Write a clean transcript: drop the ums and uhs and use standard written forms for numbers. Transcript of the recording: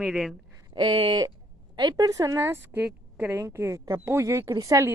Miren, hay personas que creen que Capullo y Crisálida.